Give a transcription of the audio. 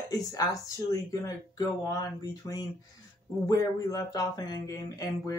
Is actually gonna go on between where we left off in Endgame and where